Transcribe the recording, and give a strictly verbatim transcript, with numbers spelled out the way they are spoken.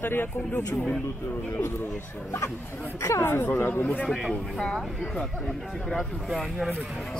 Tady jakou dobu? Bundu, ty vole, vedro zase. Já jsem vzal nějakou moc teplou. Třikrát kukání a.